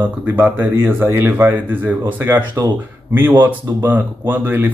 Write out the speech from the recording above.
Banco de baterias, aí ele vai dizer, você gastou 1000 watts do banco, quando ele